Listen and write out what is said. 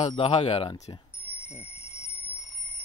Daha garanti. Evet.